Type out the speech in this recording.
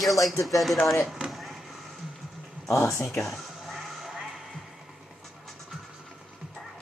Your life depended on it. Oh, thank God.